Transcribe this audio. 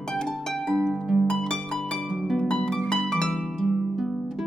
(no speech)